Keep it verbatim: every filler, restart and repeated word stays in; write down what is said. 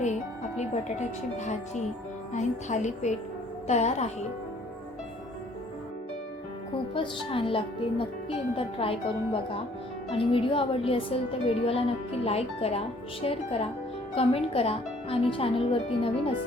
आपली बटाट्याची भाजी आणि थालीपीठ तयार आहे. खूपच छान लागते, नक्की एकदा ट्राय करून बघा. आणि व्हिडिओ आवडली असेल तर व्हिडिओला नक्की लाईक करा, शेअर करा, कमेंट करा आणि चॅनलवरती नवीन असेल.